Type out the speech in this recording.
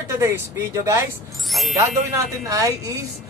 Today's video guys, ang gagawin natin ay is